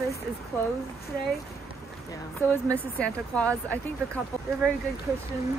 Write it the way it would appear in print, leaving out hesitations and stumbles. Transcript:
Is closed today. Yeah. So is Mrs. Santa Claus. I think the couple, they're very good Christians.